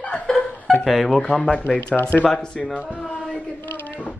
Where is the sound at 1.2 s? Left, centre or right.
Centre.